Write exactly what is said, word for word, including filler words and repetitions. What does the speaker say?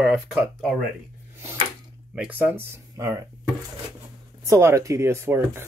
I've cut already. Makes sense? All right. It's a lot of tedious work.